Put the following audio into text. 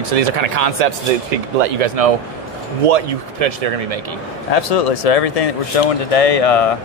So these are kind of concepts that let you guys know what you potentially are going to be making. Absolutely. So everything that we're showing today,